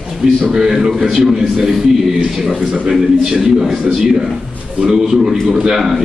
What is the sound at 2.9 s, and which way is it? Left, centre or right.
Speech, centre.